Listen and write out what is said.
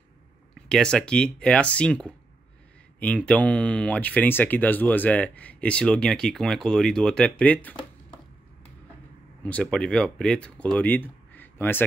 Que essa aqui é a 5. Então a diferença aqui das duas é esse loginho aqui, que um é colorido, o outro é preto. Como você pode ver, ó, preto, colorido. Então essa